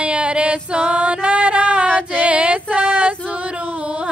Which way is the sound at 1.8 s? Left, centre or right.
Left.